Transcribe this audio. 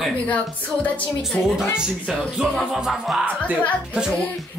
米が総立ちみたいなね。総立ちみたいな、ゾワゾワゾワゾワって。確か。